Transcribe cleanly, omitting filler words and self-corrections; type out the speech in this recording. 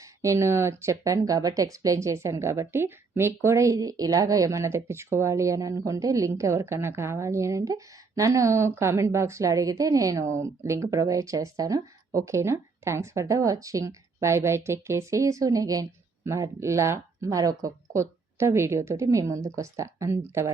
నేను చెప్పాను కాబట్టి, ఎక్స్ప్లెయిన్ చేశాను కాబట్టి, మీకు కూడా ఇది ఇలాగ ఏమైనా తెప్పించుకోవాలి అని అనుకుంటే, లింక్ ఎవరికైనా కావాలి అని అంటే నన్ను కామెంట్ బాక్స్లో అడిగితే నేను లింక్ ప్రొవైడ్ చేస్తాను. ఓకేనా? Thanks for the watching. Bye bye, take care, see you soon again. మళ్ళా మరొక కొత్త వీడియోతోటి మీ ముందుకు వస్తా. అంతవరకు.